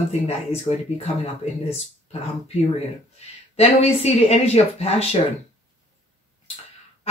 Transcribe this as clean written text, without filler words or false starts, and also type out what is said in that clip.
Something that is going to be coming up in this period. Then we see the energy of passion.